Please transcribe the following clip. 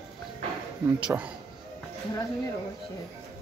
Ничего. Размер вообще.